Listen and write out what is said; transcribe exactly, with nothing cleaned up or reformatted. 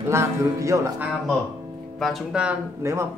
La thứ ký hiệu là a em. Và chúng ta nếu mà